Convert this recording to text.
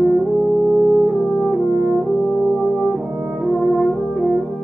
(no speech)